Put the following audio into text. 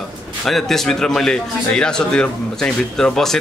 होइन, त्यसभित्र मैले हिरासत चाहिँ भित्र बसेर।